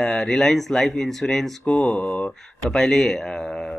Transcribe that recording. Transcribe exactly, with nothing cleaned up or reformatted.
Reliance life इन्सुरेन्सको तपाईँले।